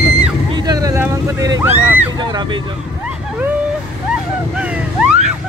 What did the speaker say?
Pijang ra lamang ko dili ka mga pijang ra pijang.